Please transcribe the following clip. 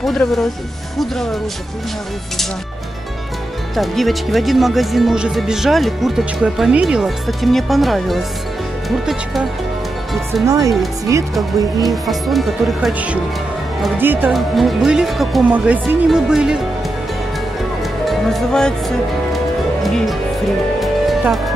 Пудровая роза. Пудровая роза, пудровая роза, да. Так, девочки, в один магазин мы уже забежали. Курточку я померила. Кстати, мне понравилась курточка. И цена, и цвет, как бы, и фасон, который хочу. А где это мы были? В каком магазине мы были? Называется Be Free. Так,